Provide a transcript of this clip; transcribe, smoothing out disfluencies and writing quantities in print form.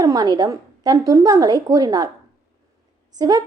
சிவபெருமானிடம் தன் துன்பங்களை கூறினாள்.